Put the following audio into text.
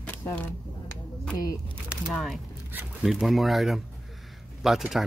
7, 8, 9. Need one more item. Lots of time.